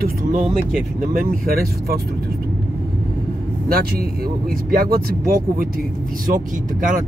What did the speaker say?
Много ме кефи. На мен ми харесва това строителство. Значи, избягват се блоковете високи и така.